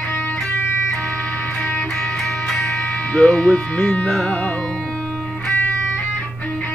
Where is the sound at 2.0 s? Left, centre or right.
Centre.